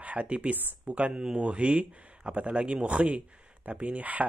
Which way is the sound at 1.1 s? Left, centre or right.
Centre.